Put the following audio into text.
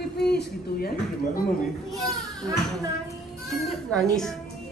Pipis gitu ya. Gimana, Mami? Nangis.